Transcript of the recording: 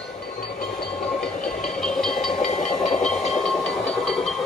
(no speech)